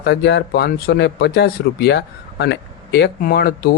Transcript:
7550 રૂપિયા અને એક મણ તુવેર.